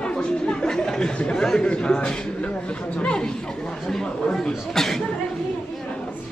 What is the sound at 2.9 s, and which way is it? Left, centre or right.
Chatter, left.